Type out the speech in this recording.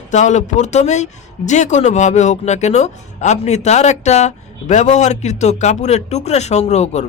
তাহলে প্রথমেই যে কোনোভাবে হোক না কেন আপনি তার একটা ব্যবহারকৃত কাপড়ের টুকরা সংগ্রহ করুন।